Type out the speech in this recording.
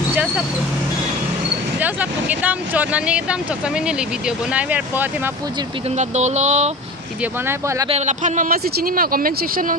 Just lapu kedam chot nani kedam chot sami neli video bonai verpo, athema pu jirpi atum ta dolo. Video bonaipo. Lapen laphan mama si chini ma comment section along.